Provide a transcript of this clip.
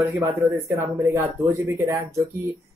की बात करें तो इसके अंदर आपको मिलेगा 2 GB की रैम, जो कि